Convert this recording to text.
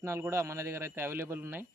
విత్తనాలు కూడా మన దగ్గర అయితే అవైలబుల్ ఉన్నాయి.